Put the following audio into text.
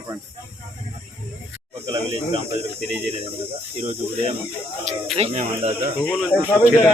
పక్కల విలేజ్ గ్రామ ప్రజలకు తెలియజేయలేదనగా ఈరోజు ఉదయం సమయం అందాజ.